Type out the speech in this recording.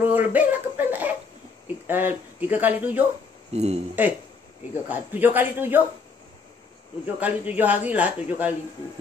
Lebih lah kepeng, 3 kali 7. 3 kali, 7 kali 7. 7 kali 7 hari lah, 7 kali.